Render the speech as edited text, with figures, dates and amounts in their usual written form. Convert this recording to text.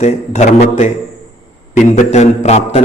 ധർമ്മത്തെ പിൻപറ്റാൻ പ്രാപ്തനാ.